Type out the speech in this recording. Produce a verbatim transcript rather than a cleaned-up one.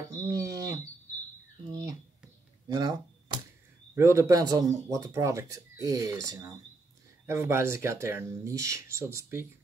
Meh, meh, you know, real depends on what the product is, you know. Everybody's got their niche, so to speak.